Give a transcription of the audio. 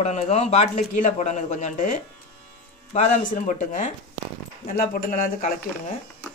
போடணும். இதுவும் பாட்டில் கீழே போடணும். இது கொஞ்சோண்டு பாதாம் பிசினும் போட்டுங்க. நல்லா போட்டு நல்லா வந்து கலக்கி விடுங்க.